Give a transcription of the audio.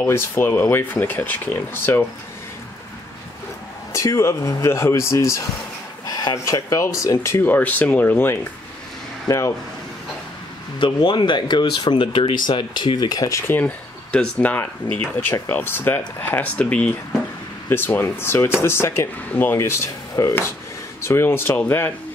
Always flow away from the catch can. So two of the hoses have check valves and two are similar length. Now, the one that goes from the dirty side to the catch can does not need a check valve, so that has to be this one. So it's the second longest hose. So we will install that.